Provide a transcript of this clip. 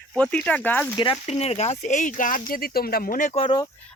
প্রতিটা গাছ গ্রাফটিনের গাছ। এই গাছ যদি তোমরা মনে করো।